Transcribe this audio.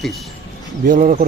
বিএলওরা।